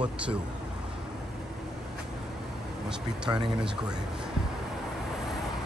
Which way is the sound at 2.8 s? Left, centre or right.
Centre.